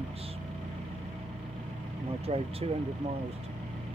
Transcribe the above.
And I drove 200 miles.